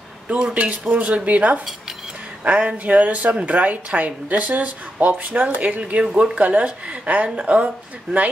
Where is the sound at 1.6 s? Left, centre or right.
Centre.